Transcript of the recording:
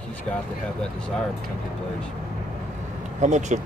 He's got that have that desire to become good players. How much of